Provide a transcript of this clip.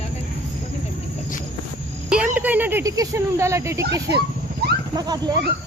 ఏమిటికైనా dedication ఉండాలా, dedication. మాకు అది లేదు.